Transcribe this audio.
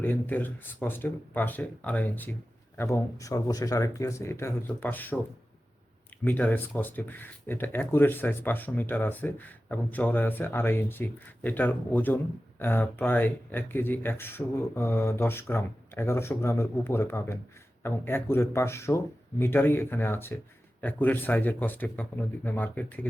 লেন্থের Scotch tape, পাশে 2.5 ইঞ্চি। এবং সর্বশেষ আরেকটি আছে, এটা হলো 500 মিটারের স্কচ টেপ। এটা accurate size 500 metre আছে এবং চওড়ায় আছে 2.5 ইঞ্চি। এটার ওজন প্রায় 1 কেজি 110 গ্রাম, 1100 গ্রামের উপরে পাবেন এবং অ্যাকুরেট 500 মিটারই এখানে আছে। অ্যাকুরেট সাইজের স্কচ টেপ কখনো মার্কেট থেকে।